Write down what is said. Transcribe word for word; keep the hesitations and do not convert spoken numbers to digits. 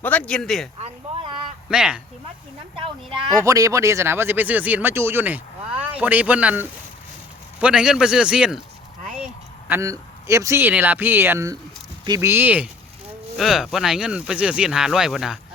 บ่ทันกินติ อันบ่ละ แน่ สิมากินน้ำเจ้านี่ละ โอ้พอดีพอดีสนะว่าสิไปซื้อซีนมาจูอยู่นี่ ว้าย พอดีเพิ่นนั่นเพิ่นให้เงินไปซื้อซีน ไผ อัน FC นี่ล่ะพี่อันพี่บีเออเพิ่นให้เงินไปซื้อซีนห้าร้อยพุ่นน่ะ